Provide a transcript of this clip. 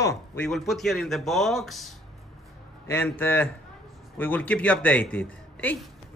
We will put here in the box and we will keep you updated. Hey?